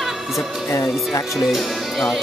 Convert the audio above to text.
It's actually.